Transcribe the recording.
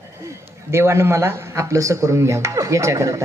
देवानं मला आपलंसं करून घ्यावं याच्याकरता.